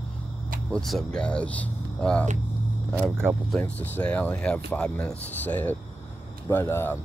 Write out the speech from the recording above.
What's up, guys? I have a couple things to say. I only have 5 minutes to say it. But